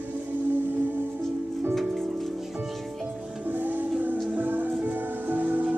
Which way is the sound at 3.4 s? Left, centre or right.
Right.